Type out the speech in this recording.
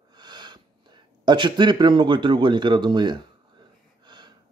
А 4 прямоугольных треугольника, родные.